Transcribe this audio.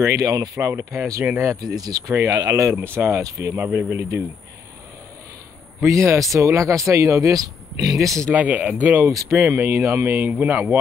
Created on the fly over the past year and a half is just crazy. I love the massage film. I really, really do. But yeah, so like I say, you know, this is like a good old experiment, you know what I mean? We're not